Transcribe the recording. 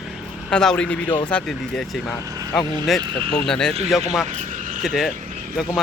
ဟံသာဝတီနေပြည်တော်ကိုစတင်တည်တဲ့အချိန်မှာတောင်ငူနဲ့ပုံစံနဲ့သူ့ယောက္ခမဖြစ်တဲ့ယောက္ခမ။